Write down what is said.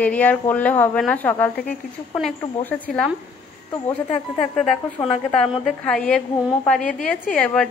দেরি আর করলে হবে না। সকাল থেকে কিছুক্ষণ একটু বসেছিলাম, তো বসে থাকতে থাকতে দেখো সোনাকে তার মধ্যে খাইয়ে ঘুমও পাড়িয়ে দিয়েছি। এবার।